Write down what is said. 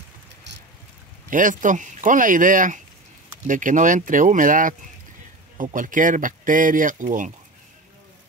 Esto con la idea de que no entre humedad o cualquier bacteria u hongo.